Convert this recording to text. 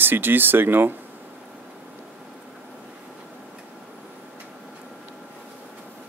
ECG signal.